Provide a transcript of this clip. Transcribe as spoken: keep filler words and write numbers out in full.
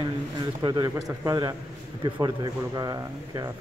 Nello spogliatoio questa squadra è più forte di quello che ha, che ha.